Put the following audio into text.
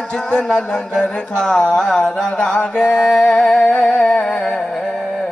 जितना लंगर खा रहा है।